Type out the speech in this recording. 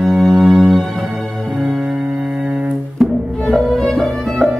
(no speech)